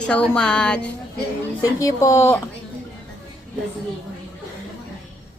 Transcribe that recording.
So much. Thank you po.